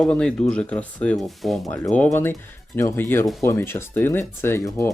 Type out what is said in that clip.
Дуже красиво помальований. В нього є рухомі частини, це його.